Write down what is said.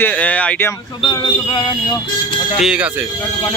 Item. ঠিক আছে।